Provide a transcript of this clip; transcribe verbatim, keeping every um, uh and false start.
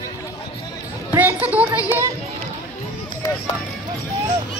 Train से दूर रहिए।